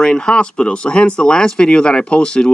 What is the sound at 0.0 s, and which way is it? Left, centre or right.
Speech, centre.